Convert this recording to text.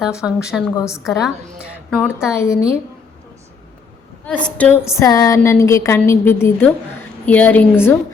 ಫಂಕ್ಷನ್ಗೋಸ್ಕರ ನೋಡ್ತಾ ಇದ್ದೀನಿ. ಫಸ್ಟು ನನಗೆ ಕಣ್ಣಿಗೆ ಬಿದ್ದಿದ್ದು ಇಯರಿಂಗ್ಸು.